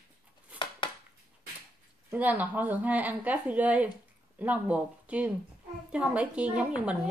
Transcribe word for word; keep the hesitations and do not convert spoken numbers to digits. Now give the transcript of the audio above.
Nên là họ thường hay ăn cá phi lê lăn bột chiên chứ không phải chiên giống như mình.